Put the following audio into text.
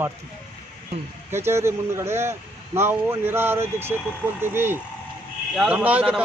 ಮಾಡ್ತೀವಿ. ಕಚೇರಿ ಮುಂದ್ಗಡೆ ನಾವು ನಿರಾಹಾರ ದೀಕ್ಷೆ ಕೂತ್ಕೊಳ್ತೀವಿ. ದಂಡಾಧಿಕಾರಿ.